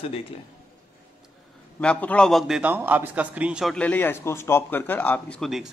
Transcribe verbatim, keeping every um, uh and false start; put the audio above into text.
से देख लें। मैं आपको थोड़ा वक्त देता हूं, आप इसका स्क्रीनशॉट ले लें या इसको स्टॉप कर कर आप इसको देख सकते।